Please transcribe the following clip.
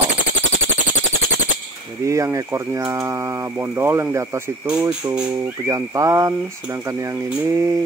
Jadi yang ekornya bondol yang di atas itu pejantan, sedangkan yang ini